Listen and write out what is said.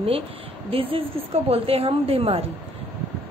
में। डिजीज किसको बोलते हैं हम? बीमारी।